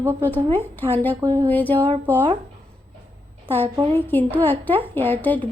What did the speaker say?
প্রথমে ঠান্ডা করে হয়ে যাওয়ার পর তারপরে কিন্তু একটা এয়ারটাইট।